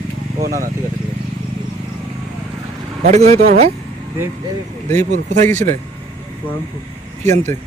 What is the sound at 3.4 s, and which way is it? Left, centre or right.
Speech, right.